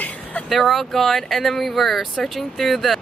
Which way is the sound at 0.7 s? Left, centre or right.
Centre.